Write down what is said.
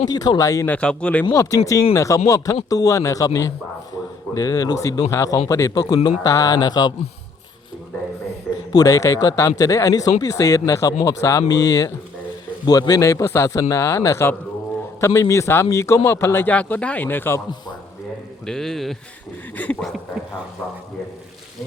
ที่เท่าไหร่นะครับ ก็เลยมอบจริง ๆ นะครับ มอบทั้งตัวนะครับนี่ เด้อลูกศิษย์ลูกหาของพระเดชพระคุณหลวงตานะครับ ผู้ใดใครก็ตามจะได้อานิสงส์พิเศษนะครับ มอบสามี บวชไว้ในพระศาสนานะครับ ถ้าไม่มีสามีก็มอบภรรยาก็ได้นะครับ เด้อ สิ่งที่ควรกระทำบำเพ็ญ